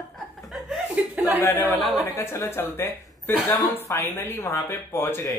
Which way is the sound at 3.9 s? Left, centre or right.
Left.